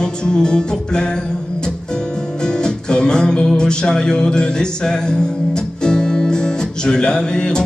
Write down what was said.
Tout pour plaire, comme un beau chariot de dessert. Je l'avais.